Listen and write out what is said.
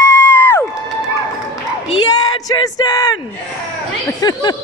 Yeah, Tristan!